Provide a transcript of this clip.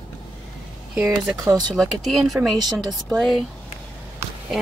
Here's a closer look at the information display.